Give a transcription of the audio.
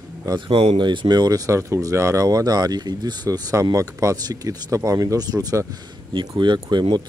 რა თქმა უნდა, ის მეორე სართულზე არავა და არ იყიდის სამმაგ ფასში კიტრს და პამიდორს, როცა იქვეა ქვემოთ.